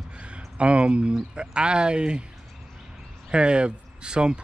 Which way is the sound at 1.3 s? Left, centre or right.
Right.